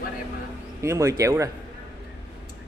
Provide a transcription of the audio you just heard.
Quá đẹp mà. Như 10 triệu rồi.